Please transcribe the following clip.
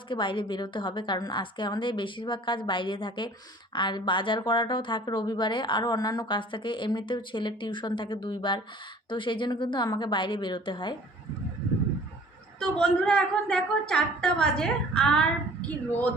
আজকে বাইরে বেরোতে হবে, কারণ আজকে আমাদের বেশিরভাগ কাজ বাইরে থাকে, আর বাজার করাটাও থাকে রবিবারে, আরও অন্যান্য কাজ থাকে। এমনিতেও ছেলের টিউশন থাকে দুইবার, তো সেই জন্য কিন্তু আমাকে বাইরে বেরোতে হয়। তো বন্ধুরা এখন দেখো 4টা বাজে, আর কি রোদ।